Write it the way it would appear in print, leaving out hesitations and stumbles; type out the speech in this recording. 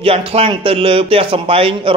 យ៉ាងខ្លាំងទៅលើផ្ទះសម្បែង។